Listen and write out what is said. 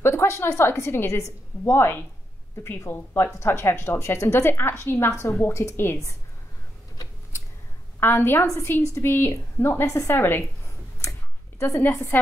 But the question I started considering is why do people like to touch heritage objects, and does it actually matter what it is? And the answer seems to be not necessarily. It doesn't necessarily.